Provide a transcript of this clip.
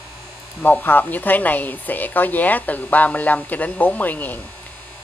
Một hộp như thế này sẽ có giá từ 35 cho đến 40 ngàn.